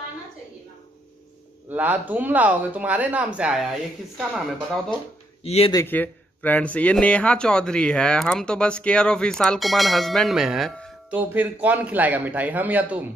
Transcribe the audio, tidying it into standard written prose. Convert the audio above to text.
ला, तुम लाओगे, तुम्हारे नाम से आया। ये किसका नाम है बताओ तो? ये देखिए फ्रेंड्स, ये नेहा चौधरी है। हम तो बस care of Vishal Kumar husband में है। तो फिर कौन खिलाएगा मिठाई, हम या तुम?